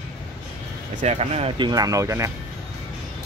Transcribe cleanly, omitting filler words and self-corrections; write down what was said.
Xe Khánh chuyên làm nồi cho anh em.